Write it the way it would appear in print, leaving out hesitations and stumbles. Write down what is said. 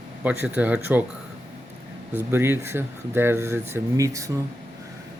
Бачите, гачок зберігся, держиться міцно.